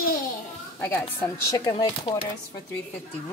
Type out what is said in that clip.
I got some chicken leg quarters for $3.51.